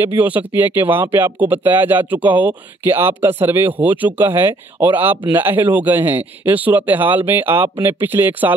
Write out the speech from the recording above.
भी हो सकती है कि वहाँ पे आपको बताया जा चुका हो कि आपका सर्वे हो चुका है और आप नाअहल हो गए हैं। इस सूरत हाल में आपने पिछले एक साल।